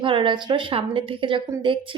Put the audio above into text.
ভালো লাগছিল। সামনে থেকে যখন দেখছি।